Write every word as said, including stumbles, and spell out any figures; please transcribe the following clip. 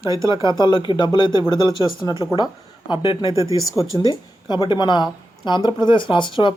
రైతుల ఖాతాల్లోకి డబ్బులు అయితే విడుదల చేస్తున్నట్లు కూడా అప్డేట్ని అయితే తీసుకొచ్చింది. కాబట్టి మన ఆంధ్రప్రదేశ్ రాష్ట్ర.